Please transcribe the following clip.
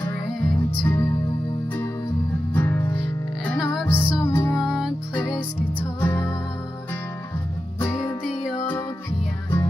Too. And I hope someone plays guitar with the old piano.